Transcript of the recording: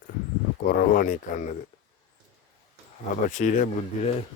കുറവാണ് ഈ കാണുന്നത്. ആ പക്ഷിയുടെ ബുദ്ധിയുടെ.